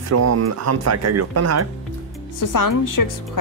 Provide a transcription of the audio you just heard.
Från Hantverkargruppen här. Susanne, kökschef.